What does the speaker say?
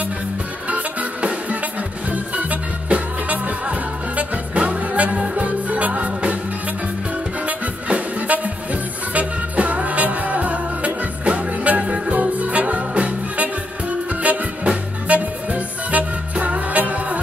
Coming like a ghost town. This town is coming like a ghost town. This town.